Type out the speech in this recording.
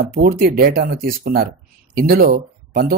పూర్తి డేటాను తీసుకున్నారు. ఇందులో